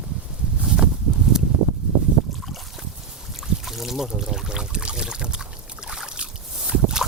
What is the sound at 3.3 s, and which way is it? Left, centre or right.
Pour, centre.